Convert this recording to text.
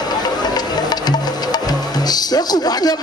Ṣékù bá dé.